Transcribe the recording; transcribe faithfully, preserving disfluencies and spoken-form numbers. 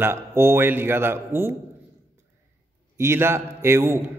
La O E ligada U y la E U.